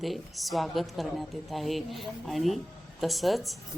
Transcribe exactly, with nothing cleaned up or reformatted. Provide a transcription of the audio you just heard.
स्वागत करण्यात येत आहे आणि तसंच.